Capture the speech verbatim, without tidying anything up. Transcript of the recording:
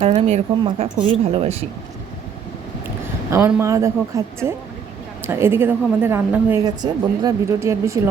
কারণ আমি এরকম মাখা খুবই ভালোবাসি। আমার মা দেখো খাচ্ছে। আর এদিকে দেখো আমাদের রান্না হয়ে গেছে। বন্ধুরা, ভিডিওটি আর বেশি।